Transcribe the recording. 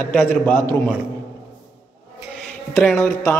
Attached ബാത്റൂമാണ്. ഇത്രയാണ് ഒരു.